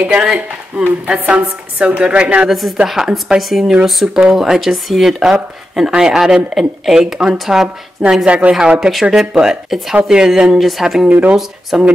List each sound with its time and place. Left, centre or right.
0.0 s a woman's voice: right
10.6 s speech: centre
11.1 s a woman's voice: right
11.7 s speech: centre